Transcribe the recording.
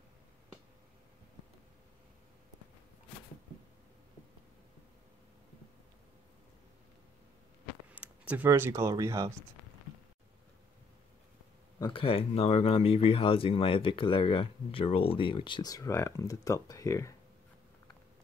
The versicolor rehoused. Okay, now we're gonna be rehousing my Avicularia Geroldi, which is right on the top here.